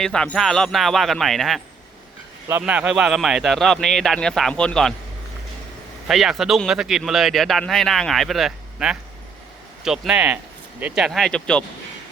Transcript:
สามชาติรอบหน้าว่ากันใหม่นะฮะ รอบหน้าค่อยว่ากันใหม่ แต่รอบนี้ดันกันสามคนก่อน ถ้าอยากสะดุ้งก็สะกิดมาเลย เดี๋ยวดันให้หน้าหงายไปเลยนะ จบแน่ เดี๋ยวจัดให้จบๆ